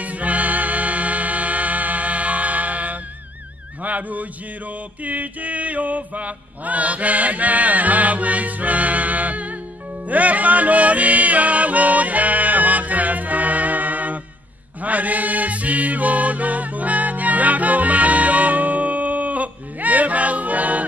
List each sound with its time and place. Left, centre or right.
0.0 s music: right
3.8 s mantra: right
10.0 s music: right